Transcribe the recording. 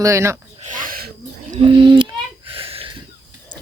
เลยเนาะ